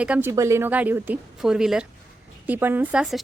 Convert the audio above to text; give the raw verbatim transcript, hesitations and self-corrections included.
एक आमची बलेनो गाडी होती, फोर व्हीलर, ती पण सहासष्ट.